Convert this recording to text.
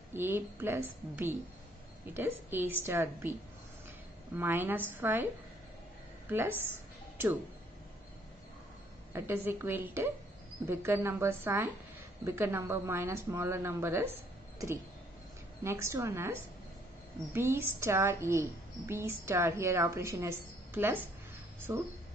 A plus B, it is A star B. Minus 5 plus 2, it is equal to bigger number sign, bigger number minus smaller number is 3. Next one is B star A. B star, here operation is plus, so